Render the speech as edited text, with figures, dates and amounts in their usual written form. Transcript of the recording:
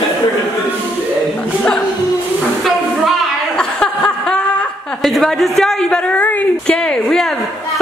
So dry. It's about to start. You better hurry. Okay, we have